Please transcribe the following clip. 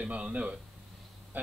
Mile an hour.